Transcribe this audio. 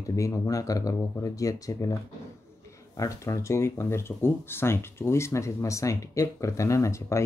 તો બેનો ગુણાકાર કરવો ફરજિયાત છે. પહેલાં 8 3 24, 15 ચોકું 60, 24ના છેદમાં 60 એક કરતાં નાના છે. પાઈ.